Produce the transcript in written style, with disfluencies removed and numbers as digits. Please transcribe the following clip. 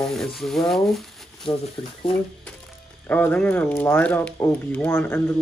As well. Those are pretty cool. Then we're gonna light up Obi-Wan, and the